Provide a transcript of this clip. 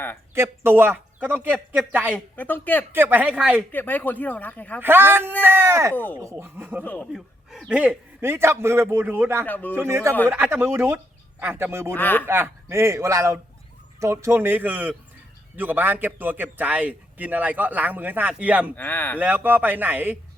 เก็บตัวก็ต้องเก็บเก็บใจ ก็ต้องเก็บ เก็บไปให้ใคร เก็บให้คนที่เรารักไงครับ ฮันแน่ โอ้โห นี่จับมือแบบบลูทูธนะ จับมือ ช่วงนี้จับมืออ่ะจับมือบลูทูธอ่ะจับมือบลูทูธอ่ะนี่เวลาเราช่วงนี้คือ อยู่กับบ้านเก็บตัวเก็บใจ กินอะไรก็ล้างมือให้สะอาดเอี่ยม แล้วก็ไปไหน